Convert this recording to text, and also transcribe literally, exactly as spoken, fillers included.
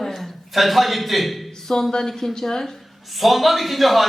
Fetha gitti. Sondan ikinci harf. Sondan ikinci harf.